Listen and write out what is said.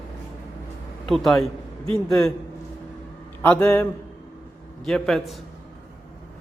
Tutaj windy ADM, GPEC.